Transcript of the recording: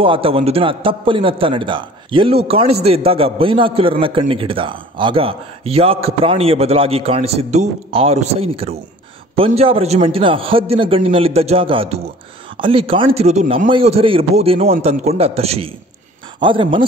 ಆತ ಒಂದು ದಿನ ತಪ್ಪಲಿನತ್ತ ನಡೆದ. ಎಲ್ಲೂ ಕಾಣಿಸದೇ ಇದ್ದಾಗ ಬೈನಾಕ್ಯುಲರ್ನ ಕಣ್ಣಿಗೆ ಹಿಡಿದ. ಆಗ ಯಾಕ್ ಪ್ರಾಣಿಯ ಬದಲಾಗಿ ಕಾಣಿಸಿದ್ದು 6 ಸೈನಿಕರು. ಪಂಜಾಬ್ ರೆಜಿಮೆಂಟಿನ ಹದ್ದಿನ ಗಣ್ಣಿನಲ್ಲಿದ್ದ ಜಾಗ ಅದು. ಅಲ್ಲಿ ಕಾಣ್ತಿರೋದು ನಮ್ಮ ಯೋಧರೇ ಇರಬಹುದೇನೋ ಅಂತ ಅಂದ್ಕೊಂಡ ತಶಿ. ಆದರೆ.